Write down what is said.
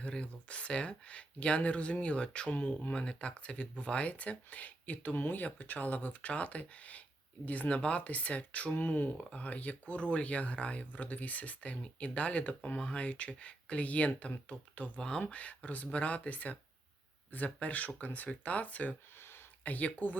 Тригерило все. Я не розуміла, чому у мене так це відбувається, і тому я почала вивчати, дізнаватися, чому, яку роль я граю в родовій системі, і далі допомагаючи клієнтам, тобто вам, розбиратися за першу консультацію, яку ви